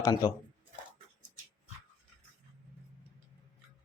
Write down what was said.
Kanto.